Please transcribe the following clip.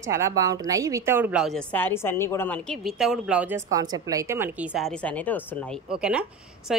చాలా బాగుంటున్నాయి. Without blouses saris అన్నీ కూడా మనకి వితౌట్ బ్లౌజెస్ కాన్సెప్ట్లో అయితే మనకి ఈ శారీస్ అనేది వస్తున్నాయి. ఓకేనా? సో.